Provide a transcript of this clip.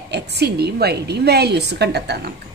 എക്സിന്റെയും വൈയുടെയും values കണ്ടെത്താം നമുക്ക്.